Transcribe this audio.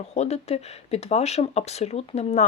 Проходити під вашим абсолютним.